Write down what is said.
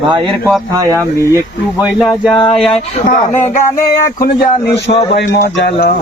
ভাইয়ের কথায় আমি একটু বইলা যাই, গানে গানে এখন জানি সবাই মজা।